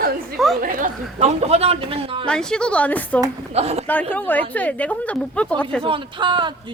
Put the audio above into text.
식으로 해가지고. 나 혼자 화장할 때 맨날. 난 시도도 안 했어. 난 그런 거 애초에 내가 혼자 못 볼 것 같아서. 죄송한데 타.